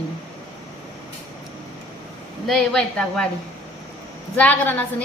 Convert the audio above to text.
लय वैताग वाडी जागरणाचं.